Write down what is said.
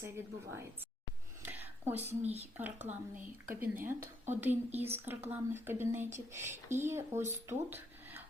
Відбувається. Ось мій рекламний кабінет, один із рекламних кабінетів. І ось тут.